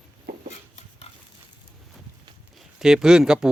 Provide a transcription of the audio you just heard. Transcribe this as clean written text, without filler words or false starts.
เทพื้นกับปู